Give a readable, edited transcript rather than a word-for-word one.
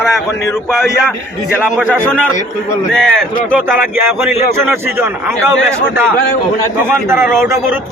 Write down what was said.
তারা এখন নিরুপায় হইয়া জেলা প্রশাসনের তো তারা গিয়া এখন ইলেকশনের সিজন, আমরাও ব্যস্ততা, তখন তারা রোড অবরোধ।